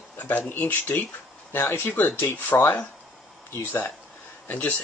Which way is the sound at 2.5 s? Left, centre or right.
Left.